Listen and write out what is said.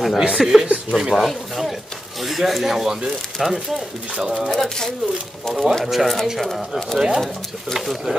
Are you serious? No, I'm good. What'd you get? You gonna hold on to it? Huh? Would you sell it to me? I got Time Lord. What? I'm trying.